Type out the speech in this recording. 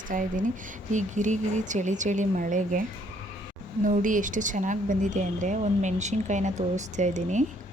ಇದ್ದೀನಿ. ಈ ಗಿರಿ ಗಿರಿ ಚಳಿ ಚಳಿ ಮಳೆಗೆ ನೋಡಿ ಎಷ್ಟು ಚೆನ್ನಾಗಿ ಬಂದಿದೆ ಅಂದರೆ, ಒಂದು ಮೆಣಸಿನ್ಕಾಯಿನ ತೋರಿಸ್ತಾ ಇದ್ದೀನಿ.